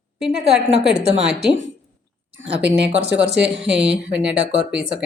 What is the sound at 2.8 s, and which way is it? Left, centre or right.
Speech, right.